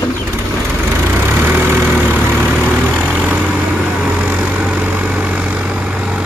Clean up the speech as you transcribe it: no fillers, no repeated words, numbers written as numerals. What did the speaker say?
(no speech)